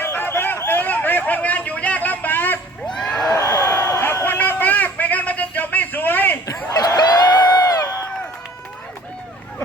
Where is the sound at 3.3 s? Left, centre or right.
Left.